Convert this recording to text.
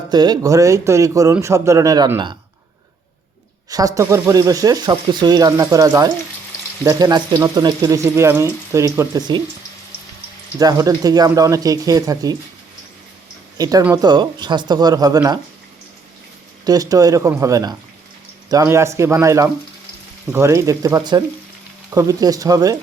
ঘরেই তৈরি করুন সব ধরনের রান্না। স্বাস্থ্যকর পরিবেশে সব কিছুই রান্না করা যায়। দেখেন, আজকে নতুন একটি রেসিপি আমি তৈরি করতেছি, যা হোটেল থেকে আমরা অনেকেই খেয়ে থাকি। এটার মতো স্বাস্থ্যকর হবে না, টেস্টও এরকম হবে না। তো আমি আজকে বানাইলাম ঘরেই, দেখতে পাচ্ছেন খুবই টেস্ট হবে।